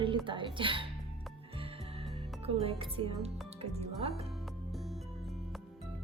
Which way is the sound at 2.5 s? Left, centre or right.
Centre.